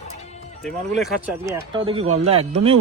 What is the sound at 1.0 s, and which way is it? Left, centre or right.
Speech, centre.